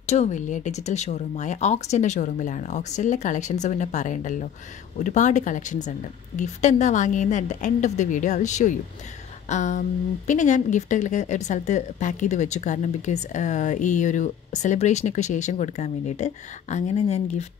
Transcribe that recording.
ഏറ്റവും വലിയ ഡിജിറ്റൽ ഷോറൂമായ ഓക്സിജന്റെ ഷോറൂമിലാണ്. ഓക്സിജനിലെ കളക്ഷൻസ് പിന്നെ പറയണ്ടല്ലോ, ഒരുപാട് കളക്ഷൻസ് ഉണ്ട്. ഗിഫ്റ്റ് എന്താ വാങ്ങിയെന്ന് at the end of the video I will show you. പിന്നെ ഞാൻ ഗിഫ്റ്റുകളൊക്കെ ഒരു സ്ഥലത്ത് പാക്ക് ചെയ്ത് വെച്ചു, കാരണം because ഈ ഒരു സെലിബ്രേഷനൊക്കെ ശേഷം കൊടുക്കാൻ വേണ്ടിയിട്ട്. അങ്ങനെ ഞാൻ ഗിഫ്റ്റ്